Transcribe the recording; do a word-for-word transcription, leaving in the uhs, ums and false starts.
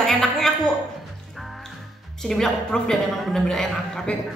Enaknya aku bisa dibilang approve dan emang bener-bener enak, tapi.